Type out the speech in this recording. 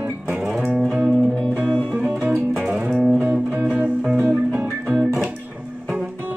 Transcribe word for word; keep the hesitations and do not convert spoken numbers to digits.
(no speech)